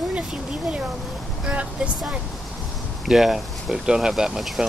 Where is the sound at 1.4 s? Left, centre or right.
Centre.